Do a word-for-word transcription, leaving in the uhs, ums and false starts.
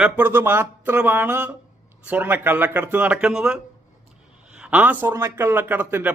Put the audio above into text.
മലപ്പുറത്ത് മാത്രമാണ് സ്വർണ്ണക്കള്ളക്കടത്ത് നടക്കുന്നത്. ആ സ്വർണ്ണക്കള്ളക്കടത്തിന്റെ